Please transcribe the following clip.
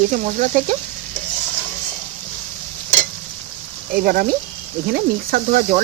মশলা থেকে। এবার আমি এখানে মিক্সার ধোয়া জল।